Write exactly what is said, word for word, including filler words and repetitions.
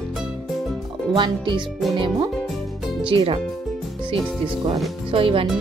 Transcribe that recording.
One tea spoon ఏమో జీరా seeds తీసుకోవాలి. So ఇవన్నీ.